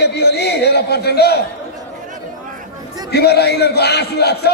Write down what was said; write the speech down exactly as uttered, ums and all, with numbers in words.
KP ओली हेर प्रचण्ड, तिमीहरूलाई यिनीहरूको आँसु लाग्छ।